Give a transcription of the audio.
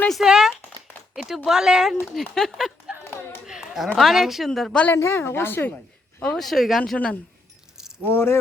হয়েছে একটু বলেন। অনেক সুন্দর, বলেন। হ্যাঁ, অবশ্যই অবশ্যই গান শোনান। ওরে।